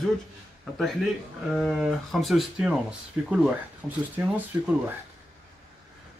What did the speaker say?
زوج طيح لي 65 ونص في كل واحد، 65 ونص في كل واحد.